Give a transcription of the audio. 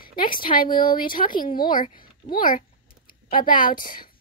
Next time we will be talking more about.